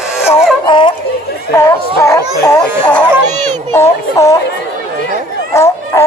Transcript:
They have a special place they can.